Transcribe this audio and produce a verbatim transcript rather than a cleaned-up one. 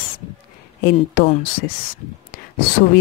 Entonces, su vida.